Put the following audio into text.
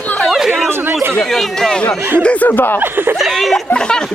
Іди сюди.